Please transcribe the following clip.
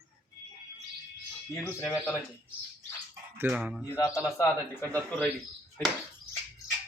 ही दुसऱ्या वेतालाची. ते राहणार. ही दाताला सहा दाते, कडदात करून राहिली.